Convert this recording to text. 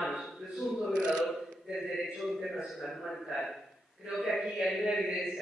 Un presunto violador del derecho internacional humanitario. Creo que aquí hay una evidencia.